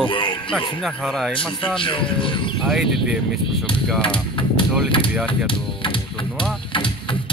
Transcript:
Εντάξει, μια χαρά ήμασταν, αήττητοι εμείς προσωπικά σε όλη τη διάρκεια του τουρνουά.